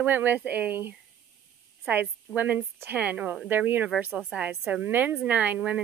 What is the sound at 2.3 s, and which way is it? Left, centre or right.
A woman's voice, right.